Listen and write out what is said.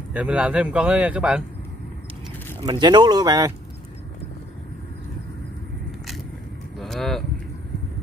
Giờ mình làm thêm một con nữa nha các bạn. Mình sẽ nuốt luôn các bạn ơi. Đó.